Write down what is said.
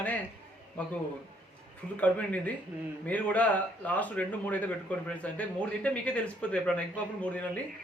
మాకు ఫుల్ కడుపు నిండింది. మీరు కూడా లాస్ట్ 2-3 అయితే పెట్టుకోండి ఫ్రెండ్స్. అంటే 3 తింటే మీకే తెలిసిపోతుంది. ఎప్పుడైనా ఎగ్ పప్పులు 3 తినండి.